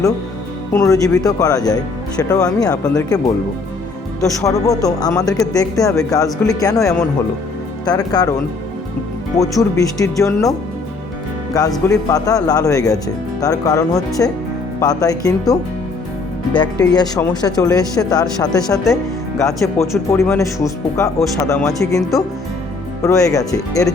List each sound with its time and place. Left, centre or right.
0.7 s speech: centre
2.8 s speech: centre
4.2 s speech: centre
9.4 s speech: centre
11.6 s speech: centre
16.6 s speech: centre